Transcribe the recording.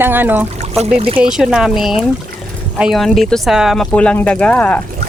Ang ano, pagbe-vacation namin, ayun, dito sa Mapulang Daga.